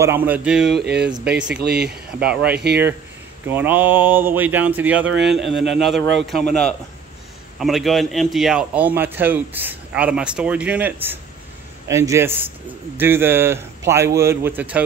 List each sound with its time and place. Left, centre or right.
0.0 s a man's voice: centre
0.7 s speech: right
3.4 s a man's voice: centre
7.5 s a man's voice: centre